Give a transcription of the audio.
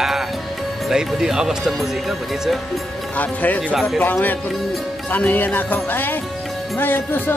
ल्हाइपट्टि अवस्था मजुइक भतिचा। आः थथे छकः त्वाः वयाच्वंगु चान्हय् यानाः खः, ए, नयातुस,